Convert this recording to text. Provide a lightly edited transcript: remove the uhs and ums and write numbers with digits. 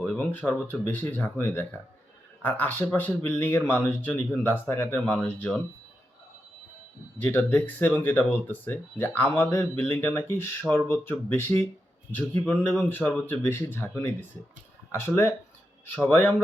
এবং সর্বোচ্চ বেশি ঝাঁকুনি দেখা। আর আশেপাশের বিল্ডিংয়ের মানুষজন, ইভেন রাস্তাঘাটের মানুষজন যেটা দেখছে এবং যেটা বলতেছে যে আমাদের বিল্ডিংটা নাকি সর্বোচ্চ বেশি ঝুঁকিপূর্ণ এবং সর্বোচ্চ বেশি ঝাঁকুনি দিছে। আসলে সবাই আমরা।